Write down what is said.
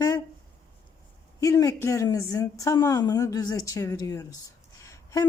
Ve ilmeklerimizin tamamını düze çeviriyoruz. Hemen.